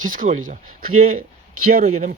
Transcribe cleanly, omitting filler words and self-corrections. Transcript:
디스크 걸리죠. 그게 기아로 얘기하면.